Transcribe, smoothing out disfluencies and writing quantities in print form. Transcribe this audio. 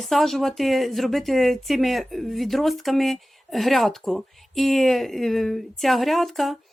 Саджувати, зробити цими відростками грядку. І ця грядка.